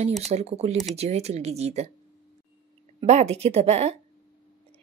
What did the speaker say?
يوصلكوا كل فيديوهاتي الجديدة. بعد كده بقى.